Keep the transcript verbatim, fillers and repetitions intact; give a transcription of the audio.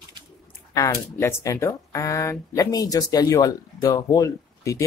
And let's enter, and let me just tell you all the whole detail.